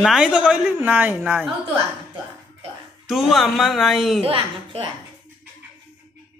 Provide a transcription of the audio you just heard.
ନାଇଁ ତ କହିଲି, ନାଇଁ ନାଇଁ। ହଉ, ତୁ ଆ, ତୁ ଆ, ତୁ ଆ। ତୁ ଆମା ନାଇଁ। ତୁ ଆ, ତୁ ଆ।